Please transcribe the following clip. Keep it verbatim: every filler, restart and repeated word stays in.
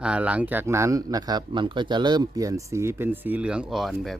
หลังจากนั้นนะครับ มันก็จะเริ่มเปลี่ยนสีเป็นสีเหลืองอ่อนแบบ